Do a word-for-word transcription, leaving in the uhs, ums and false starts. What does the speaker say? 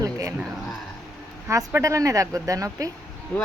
హాస్పిటల్లోనే తగ్గుద్దా నొప్పి?